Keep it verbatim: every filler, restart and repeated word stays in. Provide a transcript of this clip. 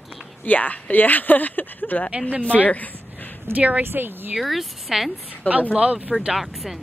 Yeah, yeah. That In the months, fear. Dare I say years since, a love for dachshunds.